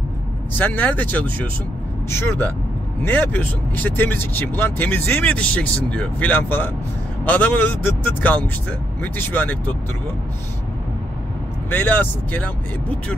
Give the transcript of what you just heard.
Sen nerede çalışıyorsun? Şurada. Ne yapıyorsun? İşte temizlikçiyim. Ulan temizliğe mi yetişeceksin diyor filan falan. Adamın adı dıt dıt kalmıştı. Müthiş bir anekdottur bu. Velhasıl kelam bu tür